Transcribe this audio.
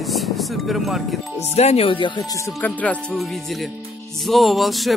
Супермаркет. Здание, вот я хочу, чтобы контраст вы увидели. Злого волшебника.